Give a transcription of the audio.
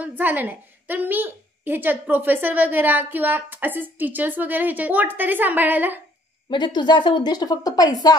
झालं नाही तर मी ह्याच्यात प्रोफेसर वगैरे किंवा असे टीचर्स वगैरे ह्याच्यात पोट तरी सांभाळायला. म्हणजे तुझा असं उद्दिष्ट फक्त पैसा.